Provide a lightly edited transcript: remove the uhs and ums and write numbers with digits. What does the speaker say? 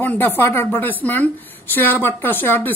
Deferred advertisement, share batta, share.